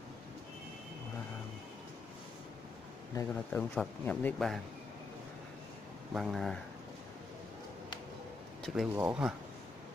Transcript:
Wow. Đây là tượng Phật nhập Niết Bàn bằng chất liệu gỗ ha.